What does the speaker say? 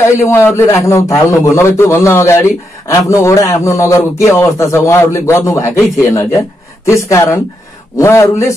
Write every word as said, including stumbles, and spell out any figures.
अहिले उहाँहरूले राख्न थाल्नुभयो, नभए त्योभन्दा अगाडि आफ्नो वडा आफ्नो नगरको के अवस्था छ उहाँहरूले गर्नु भएकै थिएन क्या। त्यसकारण उहाँहरूले।